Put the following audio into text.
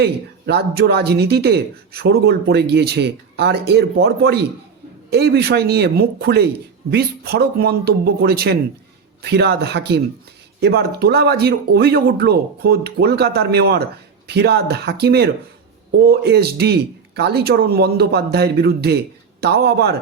রাজ্য রাজনীতিতে শোরগোল পড়ে গিয়েছে। আর এর পরপরই এই বিষয় নিয়ে মুখ খুলেই বিস্ফোরক মন্তব্য করেছেন ফিরহাদ হাকিম। এবার তোলাবাজির অভিযোগ উঠল খোদ কলকাতার মেয়র ফিরহাদ হাকিমের ওএসডি কালীচরণ বন্দ্যোপাধ্যায়ের বিরুদ্ধে, তাও আবার।